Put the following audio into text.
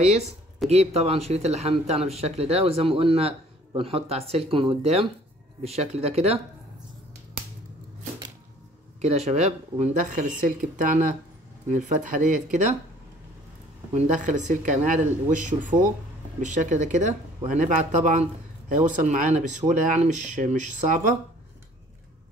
كويس. نجيب طبعا شريط اللحام بتاعنا بالشكل ده، وزي ما قلنا بنحط على السلك من قدام بالشكل ده كده كده يا شباب، وندخل السلك بتاعنا من الفتحة ديت كده، وندخل السلك معانا وشه لفوق بالشكل ده كده، وهنبعت طبعا هيوصل معانا بسهولة، يعني مش صعبة.